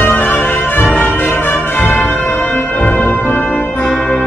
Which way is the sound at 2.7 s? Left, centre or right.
Left.